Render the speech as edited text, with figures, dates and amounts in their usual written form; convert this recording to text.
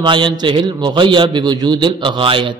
ما ينتهي المغاية بوجود الغاية.